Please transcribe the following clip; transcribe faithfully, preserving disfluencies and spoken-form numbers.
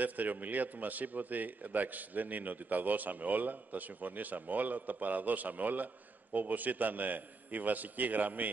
Δεύτερη ομιλία του μας είπε ότι εντάξει, δεν είναι ότι τα δώσαμε όλα, τα συμφωνήσαμε όλα, τα παραδώσαμε όλα, όπως ήταν η βασική γραμμή.